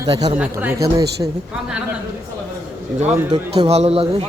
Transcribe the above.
দেখার মতন। এখানে এসে যেমন দেখতে ভালো লাগে।